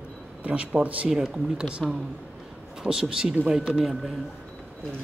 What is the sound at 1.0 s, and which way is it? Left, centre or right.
Speech, centre.